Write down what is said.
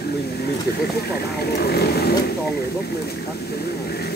Mình chỉ có xúc vào bao thôi, còn bốc cho người bốc lên tắt xuống là.